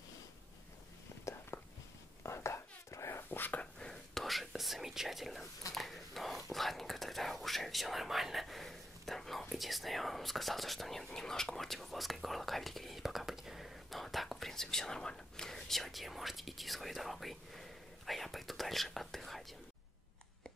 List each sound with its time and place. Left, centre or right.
1.5 s whispering: left
3.8 s whispering: centre